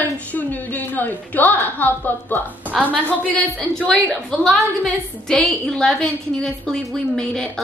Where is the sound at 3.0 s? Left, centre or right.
Left.